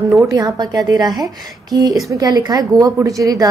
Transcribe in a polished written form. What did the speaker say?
note यहाँ पर क्या दे रहा है कि इसमें क्या लिखा है, गोवा पुडुचेरी